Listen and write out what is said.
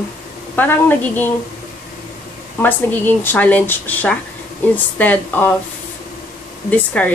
Parang mas nagiging challenge siya instead of discouragement.